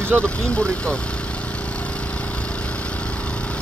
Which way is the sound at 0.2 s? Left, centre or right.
Left.